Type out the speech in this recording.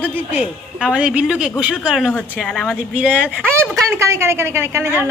পদ্ধতিতে আমাদের বিল্লুকে গোসল করানো হচ্ছে। আর আমাদের বিড়াল, এই কানে কানে কানে কানে কানে কানে যেন।